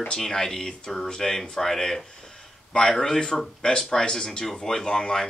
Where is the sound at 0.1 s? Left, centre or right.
Centre.